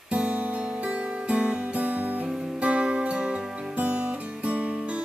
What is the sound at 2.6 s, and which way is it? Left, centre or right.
Music, right.